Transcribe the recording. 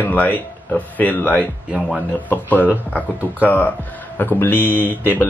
Light, a fill light yang warna purple. Aku tukar, aku beli table.